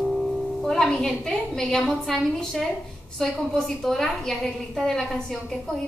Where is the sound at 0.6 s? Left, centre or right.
Centre.